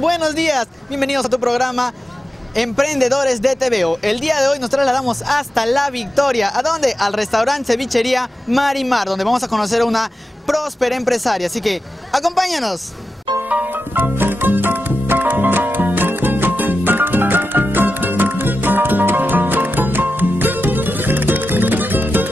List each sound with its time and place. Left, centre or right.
0.0 s a man's voice: centre
13.9 s music: right